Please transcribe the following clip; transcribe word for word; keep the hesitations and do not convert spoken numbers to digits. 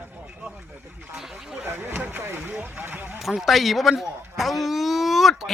ทางใต้อีกว่ามันปืด